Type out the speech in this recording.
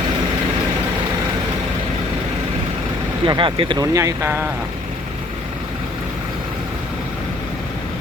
เนี่ยค่ะติดถนนใหญ่ค่ะ